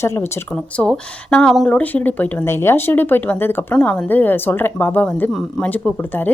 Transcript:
வச்சுருக்கணும். ஸோ நான் அவங்களோட ஷிர்டி போயிட்டு வந்தேன் இல்லையா? ஷிர்டி போயிட்டு வந்ததுக்கப்புறம் நான் வந்து சொல்கிறேன், பாபா வந்து மஞ்சப்பூ கொடுத்தாரு.